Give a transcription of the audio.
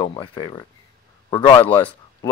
My favorite. Regardless,